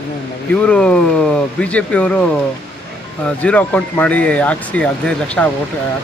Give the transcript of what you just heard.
ಇವರು ಬಿಜೆಪಿಯವರು zero account ಮಾಡಿ ಹಾಕ್ಸಿ 15 ಲಕ್ಷ ಓಟ್.